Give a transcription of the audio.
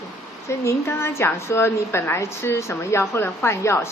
所以您刚刚讲说你本来吃什么药，后来换药。